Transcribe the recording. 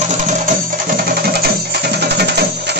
(no speech)